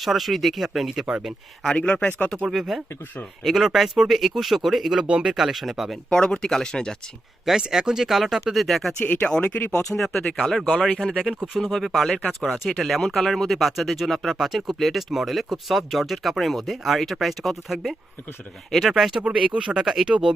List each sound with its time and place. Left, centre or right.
0.0 s speech: centre
1.7 s speech: left
2.5 s speech: centre
4.9 s speech: centre
5.3 s speech: centre
6.1 s speech: centre
7.5 s speech: centre
9.0 s speech: left
9.9 s speech: centre
10.7 s speech: left
11.2 s speech: centre
19.2 s speech: centre
20.1 s speech: right